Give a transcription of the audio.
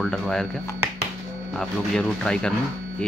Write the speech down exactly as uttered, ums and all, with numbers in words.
Solder wire का। आप लोग ज़रूर ट्राई करना। ये।